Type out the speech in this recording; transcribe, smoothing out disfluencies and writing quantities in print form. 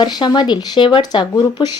वर्षामधील शेवटचा गुरुपुष्य.